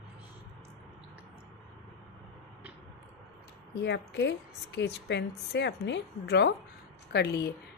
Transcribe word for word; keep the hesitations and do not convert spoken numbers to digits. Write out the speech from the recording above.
ये आपके sketch pen से आपने ड्रॉ कर लिए।